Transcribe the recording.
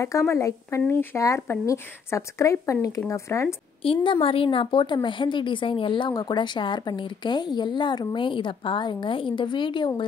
மறக்காமல் லைக் பண்ணி, ஷேர் பண்ணி, சப்ஸ்கிரைப் பண்ணிக்கோங்க ஃப்ரெண்ட்ஸ். இந்த மாதிரி நான் போட்ட மெஹந்தி டிசைன் எல்லாம் உங்கள் கூட ஷேர் பண்ணியிருக்கேன். எல்லாருமே இதை பாருங்கள். இந்த வீடியோ உங்களுக்கு